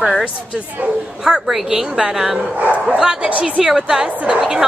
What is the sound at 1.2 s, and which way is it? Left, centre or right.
Speech, centre.